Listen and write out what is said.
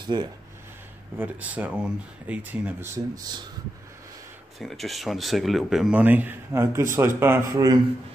It. We've had it set on 18 ever since. I think they're just trying to save a little bit of money. Good sized bathroom.